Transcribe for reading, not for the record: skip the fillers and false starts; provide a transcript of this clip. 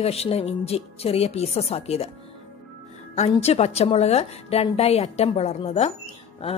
കഷ്ണം ഇഞ്ചി ചെറിയ പീസസ് ആക്കിയത്, 5 പച്ചമുളക് രണ്ടായി അറ്റം പിളർന്നത്.